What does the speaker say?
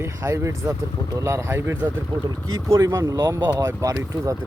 Hybrid জাতের পটল। আর hybrid জাতের পটল কি পরিমাণ লম্বা হয় বাড়ি টু জাতের।